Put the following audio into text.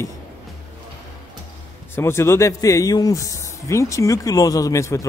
Esse amortecedor deve ter aí uns 20 mil quilômetros mais ou menos foi trocado.